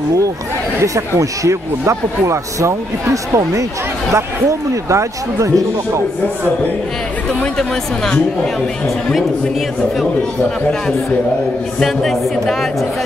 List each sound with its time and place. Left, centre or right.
1.4 s speech: right
7.5 s speech: centre
11.8 s speech: centre